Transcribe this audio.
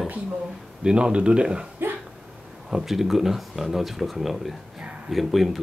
They know how to do that. Yeah. Oh, pretty good, huh? Now it's coming out already. Yeah. You can put him to.